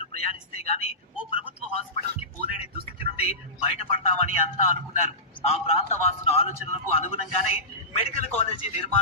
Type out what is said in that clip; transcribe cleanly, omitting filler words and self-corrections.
ప్రయాణిస్తే గాని ఓ ప్రభుత్వ హాస్పిటల్ కి పోలేని దుస్థితి నుండి బయటపడతామని అంతా అనుకున్నారు. ఆ ప్రాంత వాసుల ఆలోచనలకు అనుగుణంగానే మెడికల్ కాలేజీ నిర్మాణం.